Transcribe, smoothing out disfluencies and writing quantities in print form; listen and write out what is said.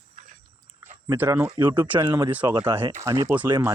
मित्रांनो, यूट्यूब चॅनलमध्ये स्वागत आहे. आम्ही पोचलो आहे.